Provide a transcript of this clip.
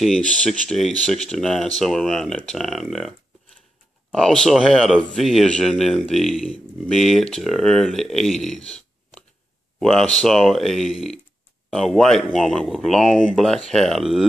1968, 69, somewhere around that time there. I also had a vision in the mid to early 80s where I saw a white woman with long black hair.